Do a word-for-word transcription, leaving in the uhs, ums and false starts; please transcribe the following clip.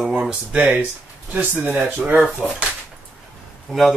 The warmest of days, just through the natural airflow. Another